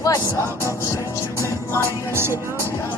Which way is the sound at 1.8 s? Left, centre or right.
Right.